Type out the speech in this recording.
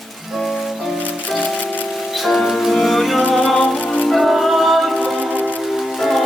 두려운가요?